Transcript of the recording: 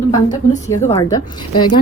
Bende bunun siyahı vardı.